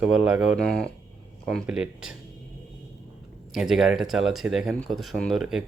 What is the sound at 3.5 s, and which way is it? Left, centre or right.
Speech, centre.